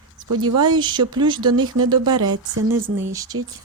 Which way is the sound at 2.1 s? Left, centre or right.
Right.